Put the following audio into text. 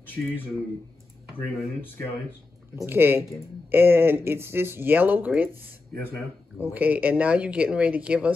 Cheese and green onions, scallions. Okay, and it's this yellow grits? Yes, ma'am. Okay, and now you're getting ready to give us